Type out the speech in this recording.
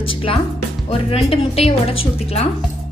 வச்சுக்கலாம். ஒரு 2 முட்டையை உடச்சி ஊற்றிக்கலாம்.